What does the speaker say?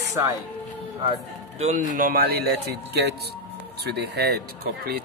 Side, I don't normally let it get to the head completely.